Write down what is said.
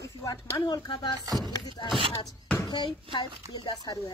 If you want manhole covers, visit us at K Pipe Builders Hardware.